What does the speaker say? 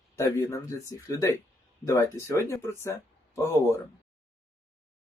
та вірним для цих людей? Давайте сьогодні про це поговоримо.